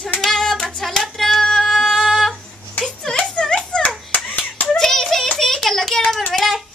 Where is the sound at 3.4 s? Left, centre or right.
Left.